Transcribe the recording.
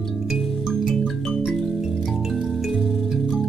(no speech)